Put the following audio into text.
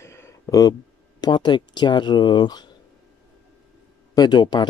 Poate chiar pe de o parte.